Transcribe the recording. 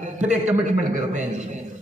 फिर एक कमिटमेंट करते हैं जी।